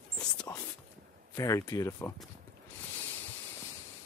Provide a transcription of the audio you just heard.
Stuff. Very beautiful.